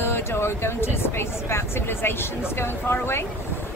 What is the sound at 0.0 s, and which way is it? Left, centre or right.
Speech, left.